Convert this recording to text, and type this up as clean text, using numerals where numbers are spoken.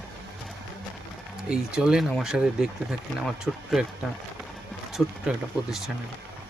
এই চলেন আমার সাথে দেখতে থাকেন আমার ছোট্ট একটা প্রতিষ্ঠানের।